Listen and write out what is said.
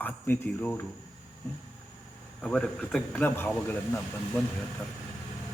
ಆತ್ಮೀಯತೆ ಇರೋರು ಅವರ ಕೃತಜ್ಞ ಭಾವಗಳನ್ನು ಬಂದು ಬಂದು ಹೇಳ್ತಾರೆ.